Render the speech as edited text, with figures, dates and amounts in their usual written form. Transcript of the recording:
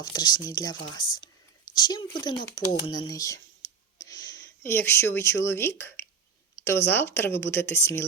Завтрашній для вас. Чим буде наповнений? Якщо ви чоловік, то завтра ви будете сміливим.